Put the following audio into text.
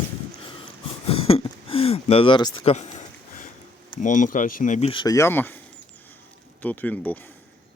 Да, зараз така, мовно кажучи, найбільша яма. Тут він був.